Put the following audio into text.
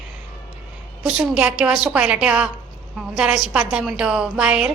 पुसून घ्या किंवा सुकायला ठेवा जराशी 5-10 मिनटं बाहेर.